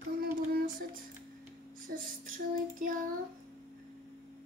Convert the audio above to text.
Ono budu muset sestřelit já.